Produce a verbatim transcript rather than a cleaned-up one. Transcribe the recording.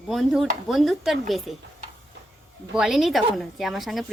বন্ধুর বন্ধুত্বর বেশে বলেনি তখনও যে আমার সঙ্গে।